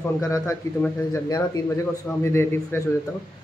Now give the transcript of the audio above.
Phone कर रहा था कि तुम ऐसे जल्दी आना 3 बजे को, उसको हम भी रेडी फ्रेश हो जाता हूँ।